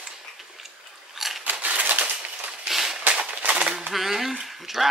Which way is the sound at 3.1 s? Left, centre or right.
Right.